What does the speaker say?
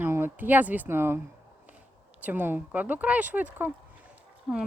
От. Я, звісно, цьому кладу край швидко.